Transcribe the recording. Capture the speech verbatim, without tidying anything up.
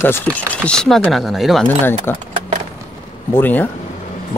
소리, 소리 심하게 나잖아. 이러면 안 된다니까. 모르냐?